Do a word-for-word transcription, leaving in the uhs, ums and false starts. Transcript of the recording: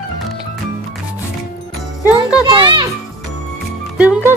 तुमको खाना, तुमको।